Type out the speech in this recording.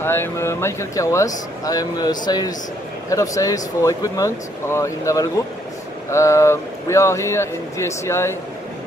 I'm Michael Kerhoas. I'm head of sales for equipment in Naval Group. We are here in DSEI.